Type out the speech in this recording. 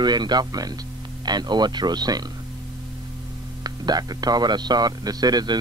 Government and overthrows him. Dr. Tolbert assured the citizens.